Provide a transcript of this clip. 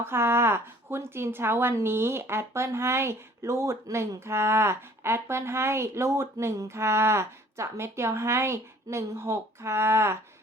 ค่ะ หุ้นจีนเช้าวันนี้แอดเปิลให้รูด1ค่ะ แอดเปิลให้รูด1ค่ะ เจาะเม็ดเดียวให้16ค่ะ